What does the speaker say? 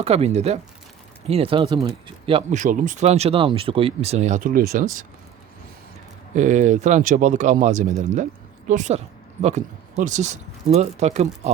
Akabinde de yine tanıtımını yapmış olduğumuz Trança'dan almıştık o ip misinayı hatırlıyorsanız. Trança balık av malzemelerinden. Dostlar bakın hırsızlı takım.